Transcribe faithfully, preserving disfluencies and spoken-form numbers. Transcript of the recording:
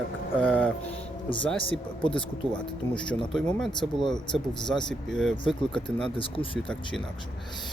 Е, засіб подискутувати, тому що на той момент це було, це був засіб е, викликати на дискусію так чи інакше.